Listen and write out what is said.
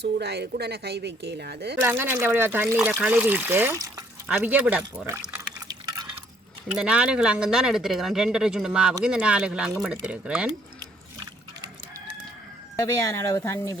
சூடாக இருக்கு, உடனே கை வைக்க இயலாது. கிழங்க நல்ல வடிவாக தண்ணியில் கழுவிட்டு அவிய விட போகிறேன். இந்த 4 கிழங்கும் தான் எடுத்திருக்கிறேன். 2.5 சுண்டு மாவுக்கு இந்த 4 கிழங்கும் எடுத்திருக்கிறேன். தேவையான அளவு தண்ணி.